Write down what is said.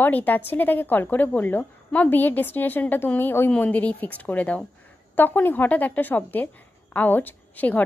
পরই তার ছেলে তাকে কল করে বলল, মা, বিয়ের ডেস্টিনেশনটা তুমি ওই মন্দিরেই ফিক্সড করে দাও। তখনই হঠাৎ একটা শব্দের আওয়াজ সেই ঘর।